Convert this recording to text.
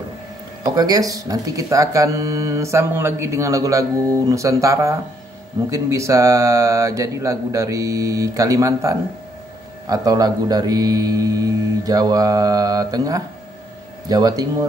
Oke guys, nanti kita akan sambung lagi dengan lagu-lagu Nusantara. Mungkin bisa jadi lagu dari Kalimantan atau lagu dari Jawa Tengah, Jawa Timur.